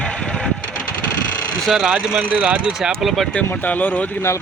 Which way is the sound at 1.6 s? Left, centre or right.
Centre.